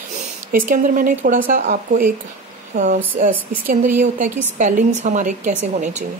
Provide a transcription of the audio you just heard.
इसके अंदर मैंने थोड़ा सा आपको एक इसके अंदर ये होता है कि स्पेलिंग्स हमारे कैसे होने चाहिए।